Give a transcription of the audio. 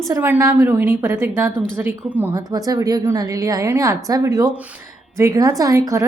सर्वांना, मी रोहिणी परत एकदा तुमच्यासाठी खूप महत्त्वाचा व्हिडिओ घेऊन आलेली आहे आणि आजचा व्हिडिओ वेगळाच आहे खरं.